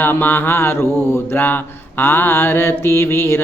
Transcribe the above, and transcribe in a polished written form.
Maharudra Aarti.